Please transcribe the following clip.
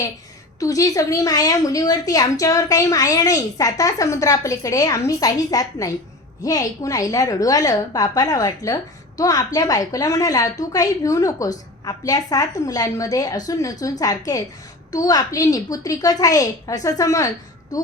तुझी सगळी माया मुलीवरती, आमच्यावर काही माया नाही. साता समुद्रापलीकडे आम्ही काही जात नाही. हे ऐकून आईला रडू आलं. बापाला वाटलं. तो आपल्या बायकोला म्हणाला, तू काही भिवू नकोस. आपल्या सात मुलांमध्ये असून नसून सारखेच. तू आपली निपुत्रिकच आहे असं समज. तू.